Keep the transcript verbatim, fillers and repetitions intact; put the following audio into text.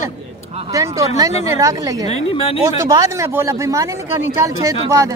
तीन टोर नहीं नहीं नहीं रख लिए। नहीं नहीं मैं नहीं। उस तो बाद मैं बोला बेईमानी नहीं करनी, चल छह तो बाद।